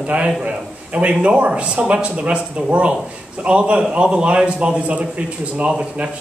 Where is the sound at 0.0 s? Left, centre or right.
Right.